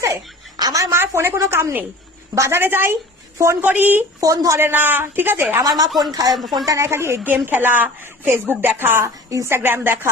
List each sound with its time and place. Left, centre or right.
0.5 s a sound: right
0.8 s a woman's voice: right
3.3 s a woman's voice: right
3.6 s a woman's voice: right
4.2 s a woman's voice: right
4.6 s a woman's voice: right
5.6 s speech: right
6.7 s a woman's voice: right
7.3 s a woman's voice: right
9.3 s a woman's voice: right
9.6 s a woman's voice: right